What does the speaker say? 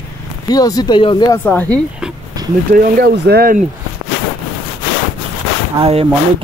Hiyo sitaiongea saa hii, nitaiongea uzeeni. Ai, mwaniki.